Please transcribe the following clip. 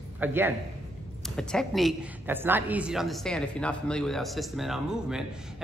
Again, a technique that's not easy to understand if you're not familiar with our system and our movement.